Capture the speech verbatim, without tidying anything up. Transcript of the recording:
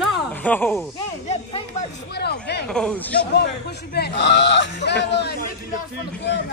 No. Gang, that paint about to sweat out, gang. Oh, Yo, boy, push it back. Y'all look like Mickey Mouse from the club.